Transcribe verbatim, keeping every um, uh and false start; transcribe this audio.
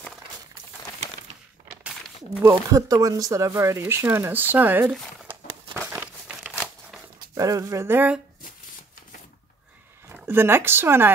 We'll put the ones that I've already shown aside. Right over there. The next one I